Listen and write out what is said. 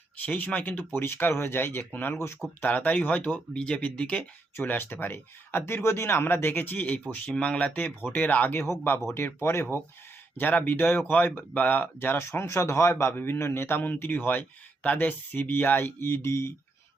সেই সময় কিন্তু পরিষ্কার হয়ে যায় যে কুণাল ঘোষ খুব তাড়াতাড়ি হয়তো বিজেপির দিকে চলে আসতে পারে। আর দীর্ঘদিন আমরা দেখেছি এই পশ্চিমবাংলাতে ভোটের আগে হোক বা ভোটের পরে হোক, যারা বিধায়ক হয় বা যারা সংসদ হয় বা বিভিন্ন নেতামন্ত্রী হয়, তাদের সিবিআই, ইডি,